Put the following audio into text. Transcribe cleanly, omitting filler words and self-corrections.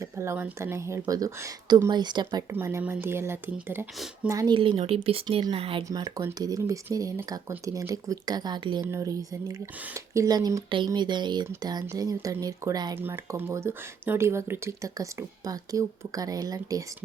ಪಲಾವ್ ಅಂತಲೇ ಹೇಳ್ಬೋದು. ತುಂಬ ಇಷ್ಟಪಟ್ಟು ಮನೆ ಮಂದಿ ಎಲ್ಲ ತಿಂತಾರೆ. ನಾನಿಲ್ಲಿ ನೋಡಿ ಬಿಸಿನೀರನ್ನ ಆ್ಯಡ್ ಮಾಡ್ಕೊತಿದ್ದೀನಿ. ಬಿಸಿನೀರು ಏನಕ್ಕೆ ಹಾಕ್ಕೊತೀನಿ ಅಂದರೆ ಕ್ವಿಕ್ಕಾಗಿ ಆಗಲಿ ಅನ್ನೋ ರೀಸನ್ನಿಗೆ. ಇಲ್ಲ ನಿಮ್ಗೆ ಟೈಮ್ ಇದೆ ಅಂತ ಅಂದರೆ ನೀವು ತಣ್ಣೀರು ಕೂಡ ಆ್ಯಡ್ ಮಾಡ್ಕೊಬೋದು. ನೋಡಿ, ಇವಾಗ ರುಚಿಗೆ ತಕ್ಕಷ್ಟು ಉಪ್ಪು ಹಾಕಿ ಉಪ್ಪು ಖಾರ ಎಲ್ಲ ಟೇಸ್ಟ್.